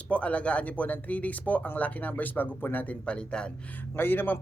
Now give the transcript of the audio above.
Po, alagaan niyo po ng 3 days po ang lucky numbers bago po natin palitan. Ngayon naman.